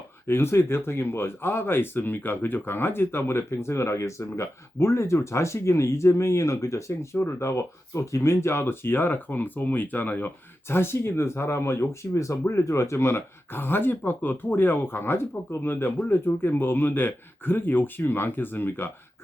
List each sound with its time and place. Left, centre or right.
0.3 s speech: left